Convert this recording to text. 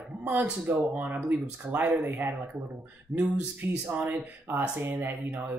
Months ago on, I believe it was Collider, they had like a little news piece on it saying that, you know,